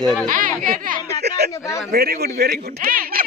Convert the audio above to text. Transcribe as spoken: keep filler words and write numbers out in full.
Very good, very good.